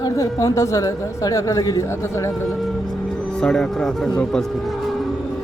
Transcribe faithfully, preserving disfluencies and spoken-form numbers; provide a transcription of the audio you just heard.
अर्धा पाऊण तास झाला आता, साडे अकराला गेली, आता साडे अकराला. साडे अकरा अकरा जवळपास गेली.